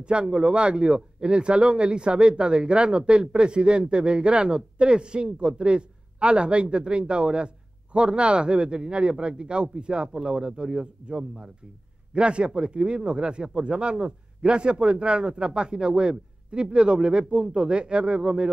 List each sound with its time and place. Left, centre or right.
0.0 s a man's voice: right